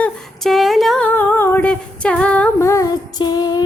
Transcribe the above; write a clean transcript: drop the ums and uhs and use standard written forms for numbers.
Chelode ചമച്ചേ.